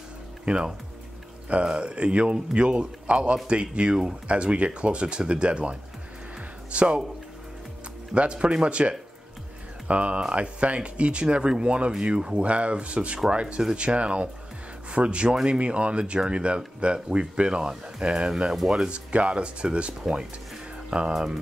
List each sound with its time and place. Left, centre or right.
0.5 s speech: right
8.1 s speech: right
21.1 s speech: centre